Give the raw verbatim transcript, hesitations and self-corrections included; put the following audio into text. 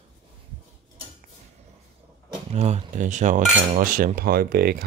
啊，等一下，我想要先泡一杯咖。